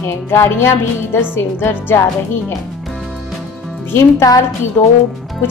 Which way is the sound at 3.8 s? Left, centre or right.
Left.